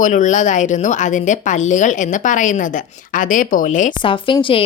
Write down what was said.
പോലുള്ളതായിരുന്നു അതിന്റെ പല്ലുകൾ എന്ന് പറയുന്നത്. അതേപോലെ സർഫിംഗ്.